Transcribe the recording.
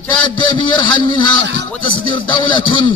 تشاد ديبي يرحل منها وتصدر دولة.